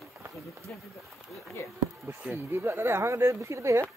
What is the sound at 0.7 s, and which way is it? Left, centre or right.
Speech, centre.